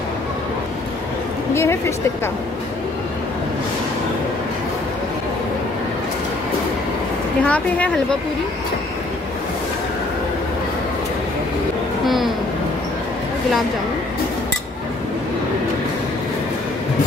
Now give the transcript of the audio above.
ये है फिश टिक्का। यहाँ पे है हलवा पूरी, गुलाब जामुन।